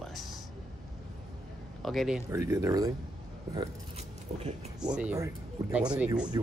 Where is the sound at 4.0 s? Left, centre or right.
Right.